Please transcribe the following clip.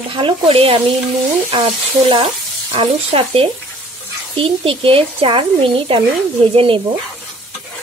ভালো করে আমি নুন আর ছোলা আলুর সাথে 3 থেকে 4 মিনিট আমি ভেজে নেব।